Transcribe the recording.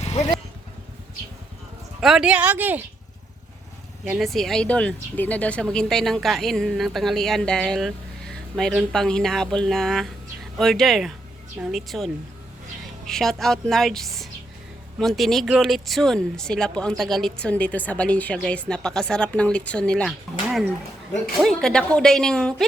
Oh, di age. Yan na si Idol. Di na daw siya maghintay ng kain ng tanghalian dahil mayroon pang hinahabol na order ng litson. Shout out Nards Montenegro Litson. Sila po ang taga Litson dito sa Valencia, guys. Napakasarap ng litson nila. Yan. Uy, kadako dai ning.